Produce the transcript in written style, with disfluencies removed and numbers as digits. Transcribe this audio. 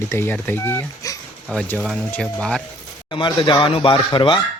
તૈયાર થઈ ગઈ છે, હવે જવાનું છે બહાર. અમારે તો જવાનું બહાર ફરવા.